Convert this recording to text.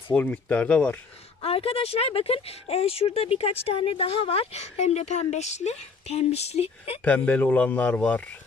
Bol miktarda var. Arkadaşlar bakın şurada birkaç tane daha var. Hem de pembeşli. Pembişli. Pembeli olanlar var.